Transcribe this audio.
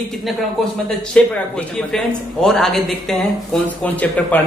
कितने प्रकार का क्वेश्चन बनता है, 6 प्रकार का क्वेश्चन। फ्रेंड्स और आगे देखते हैं कौन कौन चैप्टर पढ़ना।